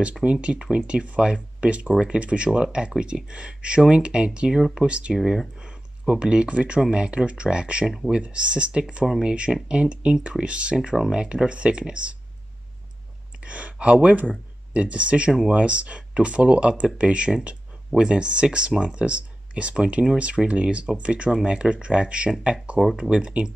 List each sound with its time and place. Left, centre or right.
0.2 s speech: right
5.1 s speech: centre
5.6 s a sound: centre
6.8 s speech: right
9.0 s speech: centre
9.3 s speech: centre
13.4 s speech: right